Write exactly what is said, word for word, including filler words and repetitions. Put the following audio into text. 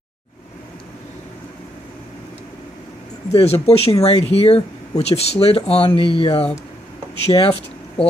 There's a bushing right here, which if slid on the uh, shaft, will